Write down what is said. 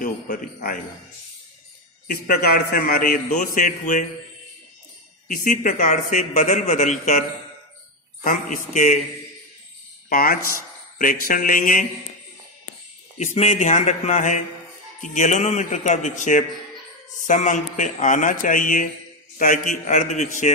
के ऊपर ही आएगा। इस प्रकार से हमारे ये दो सेट हुए। इसी प्रकार से बदल बदल कर हम इसके 5 प्रेक्षण लेंगे। इसमें ध्यान रखना है कि गैल्वेनोमीटर का विक्षेप सम अंक पे आना चाहिए ताकि अर्ध विक्षेप।